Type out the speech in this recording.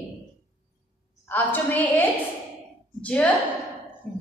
After May it's J.